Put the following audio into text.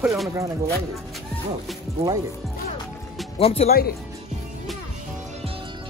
Put it on the ground and go light it. Go light it. Want me to light it? Yeah.